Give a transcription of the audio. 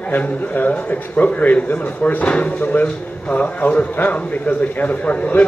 And expropriating them and forcing them to live out of town because they can't afford to live.